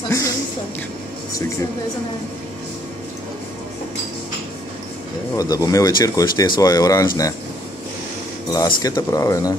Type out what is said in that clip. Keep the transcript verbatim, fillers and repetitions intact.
Evo, da bo imel večerko te svoje oranžne laske, ta prave, ne?